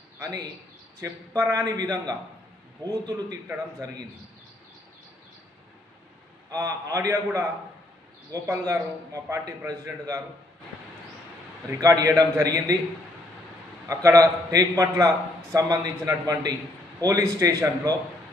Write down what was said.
అని చెప్పరాని విధంగా బూతులు తిట్టడం జరిగింది. ఆ ఆడియో కూడా గోపాల్ గారు, మా పార్టీ ప్రెసిడెంట్ గారు రికార్డ్ చేయడం జరిగింది. అక్కడ టేకుమట్ల సంబంధించినటువంటి పోలీస్ స్టేషన్లో.